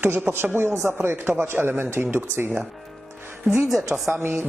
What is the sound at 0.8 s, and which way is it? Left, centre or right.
Speech, centre.